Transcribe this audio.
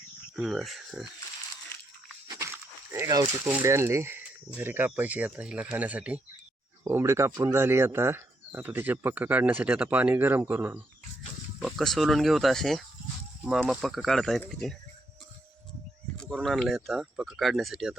बस. हे गावठी कोंबडी आणली, घरी कापायची आता हिला खाण्यासाठी. कोंबडी कापून झाली आता. आता तिचे पक्क काढण्यासाठी आता पाणी गरम करून आणू. पक्क सोलून घेऊ असे. मामा पक्क काढत आहेत तिचे. करून आणलंय आता पक्क काढण्यासाठी आता.